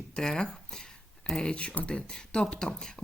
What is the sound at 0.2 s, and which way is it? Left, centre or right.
Speech, centre.